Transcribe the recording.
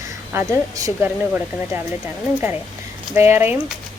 അത് ഷുഗറിന് കൊടുക്കുന്ന ടാബ്ലറ്റാണ്, നിങ്ങൾക്കറിയാം. വേറെയും.